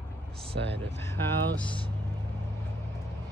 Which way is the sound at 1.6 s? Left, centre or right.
Centre.